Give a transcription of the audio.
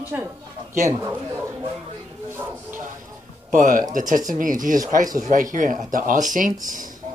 ¿Quién? But the testimony of Jesus Christ was right here at the All Saints.